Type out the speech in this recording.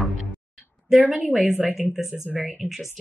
There are many ways that I think this is a very interesting